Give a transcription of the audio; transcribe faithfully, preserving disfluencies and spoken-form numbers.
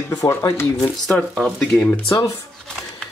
Before I even start up the game itself.